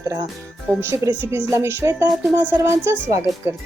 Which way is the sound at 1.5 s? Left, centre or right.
Right.